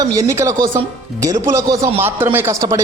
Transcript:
ఎన్నికల కోసం, గెలుపుల కోసం మాత్రమే కష్టపడే.